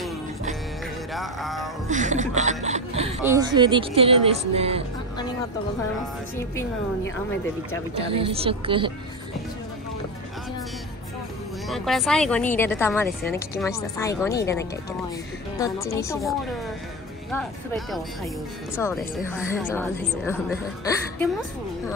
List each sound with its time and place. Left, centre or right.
1.1 s speech: centre
1.9 s speech: right
8.1 s speech: centre
11.6 s a woman's voice: centre